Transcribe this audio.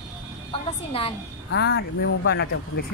Pangasinan. Ah, di mo ba natin Pangasinan?